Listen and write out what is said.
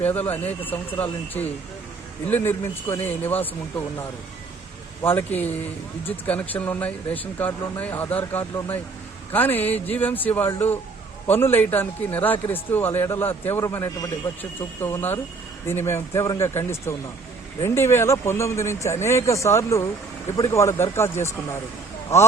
పేదలు అనేక సంవత్సరాల నుంచి ఇల్లు నిర్మించుకొని నివాసం ఉంటూ ఉన్నారు. వాళ్ళకి విద్యుత్ కనెక్షన్లు ఉన్నాయి, రేషన్ కార్డులు ఉన్నాయి, ఆధార్ కార్డులు ఉన్నాయి. కానీ జీవీఎంసీ వాళ్ళు పన్నులు వేయటానికి నిరాకరిస్తూ వాళ్ళ ఎడల తీవ్రమైనటువంటి వివక్ష చూపుతూ ఉన్నారు. దీన్ని మేము తీవ్రంగా ఖండిస్తూ ఉన్నాం. 2019 నుంచి అనేక సార్లు ఇప్పటికి వాళ్ళు దరఖాస్తు చేసుకున్నారు.